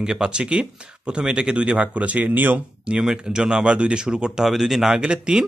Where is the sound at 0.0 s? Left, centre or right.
Centre.